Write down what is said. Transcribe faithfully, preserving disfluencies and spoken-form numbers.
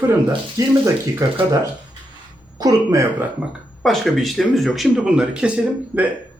Fırında yirmi dakika kadar kurutmaya bırakmak. Başka bir işlemimiz yok. Şimdi bunları keselim ve